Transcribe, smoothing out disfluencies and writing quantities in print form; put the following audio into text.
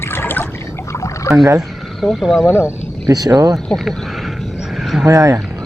Tanggal? Oo, sumama na oh. Fish on. Ano kaya yan?